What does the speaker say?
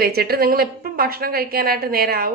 വെച്ചിട്ട് നിങ്ങൾ എപ്പോഴും ഭക്ഷണം കഴിക്കാനായിട്ട് നേരാവും.